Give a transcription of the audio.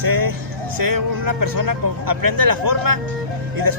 Sé una persona, aprende la forma y después.